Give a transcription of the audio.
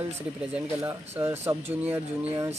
Represent केला sir, sub junior, juniors.